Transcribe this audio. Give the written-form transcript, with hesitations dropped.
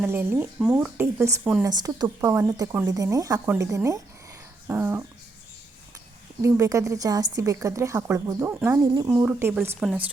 3 table ಸ್ಪೂನ್ನಷ್ಟು ತುಪ್ಪವನ್ನು ತಗೊಂಡಿದ್ದೇನೆ, ಹಾಕ್ಕೊಂಡಿದ್ದೇನೆ. ನೀವು ಬೇಕಾದರೆ ಜಾಸ್ತಿ ಬೇಕಾದರೆ ಹಾಕ್ಕೊಳ್ಬೋದು. ನಾನಿಲ್ಲಿ 3 ಟೇಬಲ್ ಸ್ಪೂನಷ್ಟು.